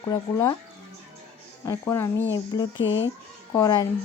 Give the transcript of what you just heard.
টুকরাগুলা। এখন আমি এগুলোকে কড়াইয়ের।